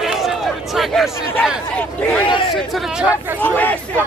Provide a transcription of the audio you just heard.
Shit to the track, that shit dead. Bring that shit to the track, that shit.